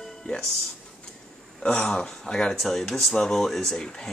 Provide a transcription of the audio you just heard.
Yes. Ugh, I gotta tell you, this level is a pain.